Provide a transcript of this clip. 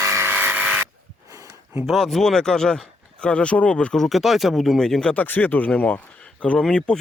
Брат дзвоне, каже, що робиш? Кажу, китайця буду мити. Він каже, так світу ж нема. Кажу, а мені пофіг.